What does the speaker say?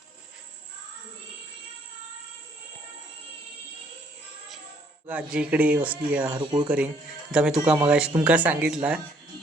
आजी इकडे बसली आहे हरकुळ करीन. तर मी तुका मगाशी तुमका सांगितला.